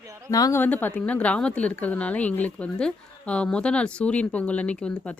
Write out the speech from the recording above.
நாங்கள் வந்து பார்த்திங்கன்னா கிராமத்தில் இருக்கிறதுனால எங்களுக்கு வந்து மொதல் நாள் சூரியன் பொங்கல் அன்றைக்கி வந்து.